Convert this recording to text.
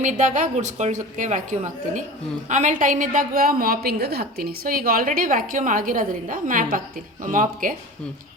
ಇದ್ದಾಗ ಗುಡ್ಸ್ಕೊಳ್ಸೋಕ್ಕೆ ವ್ಯಾಕ್ಯೂಮ್ ಹಾಕ್ತೀನಿ, ಆಮೇಲೆ ಟೈಮ್ ಇದ್ದಾಗ ಮಾಪಿಂಗಿಗೆ ಹಾಕ್ತೀನಿ. ಸೊ ಈಗ ಆಲ್ರೆಡಿ ವ್ಯಾಕ್ಯೂಮ್ ಆಗಿರೋದ್ರಿಂದ ಮ್ಯಾಪ್ ಹಾಕ್ತೀನಿ ಮಾಪ್ಗೆ.